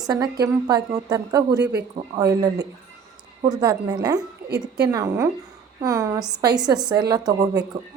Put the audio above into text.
ಕೆಂಪಾಗೋ ತನಕ ಹುರಿಬೇಕು ಆಯಿಲಲ್ಲಿ. ಹುರಿದಾದ್ಮೇಲೆ ಇದಕ್ಕೆ ನಾವು ಸ್ಪೈಸಸ್ ಎಲ್ಲ ತೊಗೋಬೇಕು.